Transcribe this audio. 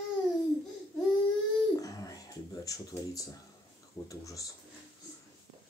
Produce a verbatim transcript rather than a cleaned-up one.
Ой, ребят, что творится? Какой-то ужас.